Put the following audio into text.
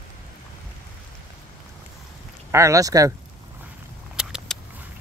All right, let's go.